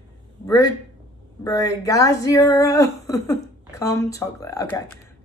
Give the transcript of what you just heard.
Brigadeiro cum chocolate. Okay.